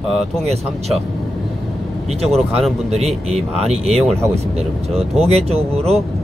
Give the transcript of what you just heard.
동해 삼척 이쪽으로 가는 분들이 많이 애용을 하고 있습니다. 여러분, 저 도계 쪽으로.